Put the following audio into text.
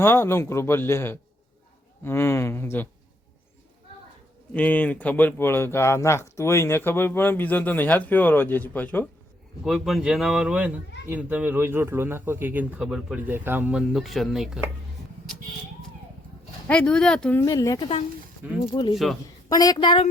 હા, લુંકરો ભર લે હે. જો એને ખબર પડે કે આ નાખતું હોય ને ખબર પડે, બીજો તો નહીં હાથ ફેરવા જાય છે પાછો. કોઈ પણ જનાવર હોય ને, એને તમે રોજ રોટલો નાખો કે એને ખબર પડી જાય કે આ મન નુકસાન નહીં કરે. ભાઈ, દૂધ હતું મેં લેકતા હું ભૂલી ગઈ. પણ એક દાડો.